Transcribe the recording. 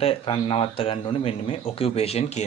රන් නවත්ත ගන්න ඕනේ මෙන්න මේ ඔකියුපේෂන් කියන.